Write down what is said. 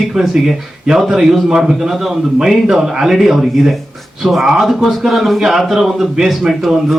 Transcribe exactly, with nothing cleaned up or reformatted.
ಸೀಕ್ವೆನ್ಸಿಗೆ ಯಾವ ಥರ ಯೂಸ್ ಮಾಡ್ಬೇಕು ಅನ್ನೋದು ಒಂದು ಮೈಂಡ್ ಆಲ್ರೆಡಿ ಅವ್ರಿಗಿದೆ. ಸೊ ಅದಕ್ಕೋಸ್ಕರ ನಮಗೆ ಆ ಥರ ಒಂದು ಬೇಸ್ಮೆಂಟ್ ಒಂದು.